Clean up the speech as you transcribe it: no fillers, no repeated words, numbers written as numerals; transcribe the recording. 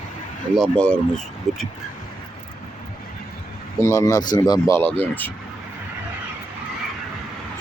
Lambalarımız bu tip. Bunların hepsini ben bağladığım için.